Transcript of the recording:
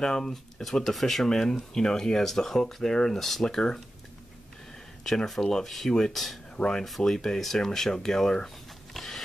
It's with the fisherman. You know, he has the hook there and the slicker. Jennifer Love Hewitt, Ryan Phillippe, Sarah Michelle Gellar.